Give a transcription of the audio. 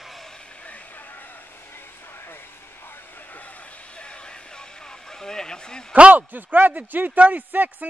Oh yeah, y'all see him? Colt, just grab the G36 and